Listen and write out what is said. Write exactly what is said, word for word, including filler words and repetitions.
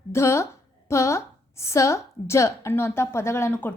ಧ, ಪ, ಸ, ಜ ಅನ್ನುವಂಥ ಪದಗಳನ್ನು ಕೊಟ್ಟು.